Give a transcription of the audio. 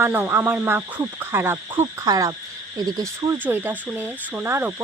জানো আমার মা খুব খারাপ, খুব খারাপ। এদিকে সূর্য এটা শুনে সোনার ওপর।